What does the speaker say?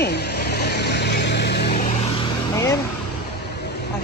Mira.